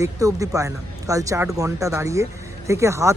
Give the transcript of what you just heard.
দেখতে অবধি পায় না। কাল 4 ঘন্টা দাঁড়িয়ে থেকে হাত।